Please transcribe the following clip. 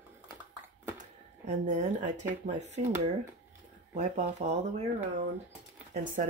And then I take my finger, wipe off all the way around, and set